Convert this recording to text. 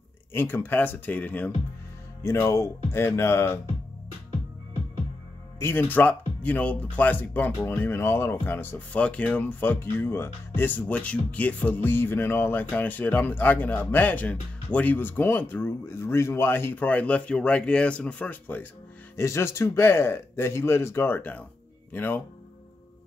Incapacitated him, you know, and even dropped, you know, the plastic bumper on him and all that old kind of stuff. Fuck him, fuck you. This is what you get for leaving and all that kind of shit. I can imagine what he was going through is the reason why he probably left your raggedy ass in the first place. It's just too bad that he let his guard down, you know?